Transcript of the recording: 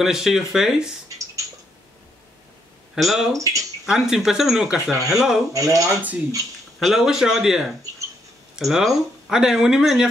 Gonna show your face? Hello? Auntie, mpɛ sɛ me ne wo kasa. Hello? Hello, auntie. Hello, what's your idea? Hello? Adan, wo nim ɛnyɛ.